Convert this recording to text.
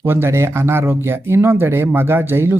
ಒಂದೆಡೆ ಅನಾರೋಗ್ಯ, ಇನ್ನೊಂದೆಡೆ ಮಗ ಜೈಲು.